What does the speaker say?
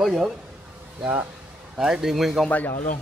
Bảo dưỡng. Dạ. Đấy, đi nguyên con ba giò luôn.